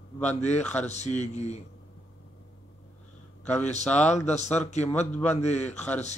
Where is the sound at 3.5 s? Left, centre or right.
Left.